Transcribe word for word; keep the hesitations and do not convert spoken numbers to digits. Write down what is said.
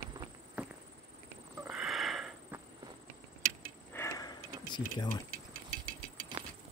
Let's get going.